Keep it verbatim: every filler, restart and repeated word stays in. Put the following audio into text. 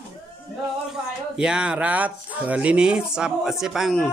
यहाँ राहत लिने चेपाङ।